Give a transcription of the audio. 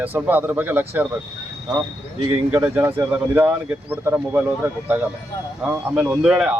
ಸ್ವಲ್ಪ ಅದ್ರ ಬಗ್ಗೆ ಲಕ್ಷ್ಯ ಇರಬೇಕು. ಈಗ ಹಿಂಗಡೆ ಜನ ಸೇರಿದಾಗ ನಿಧಾನಕ್ಕೆ ಎತ್ತು ಬಿಡ್ತಾರೆ, ಮೊಬೈಲ್ ಹೋದ್ರೆ ಗೊತ್ತಾಗಲ್ಲ. ಆಮೇಲೆ ಒಂದು ವೇಳೆ.